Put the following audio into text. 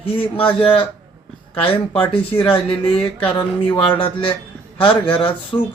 ही माझ्या कायम पाठीशी राहिलेली आहे, कारण मी वार्डातल्या हर घरात सुख.